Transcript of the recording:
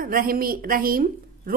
Rahim.